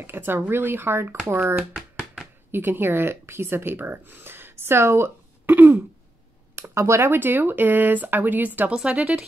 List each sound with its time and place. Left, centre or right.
0.0 s speech: right
1.4 s speech: centre
2.5 s speech: right
6.5 s speech: right; by 9.2 s centre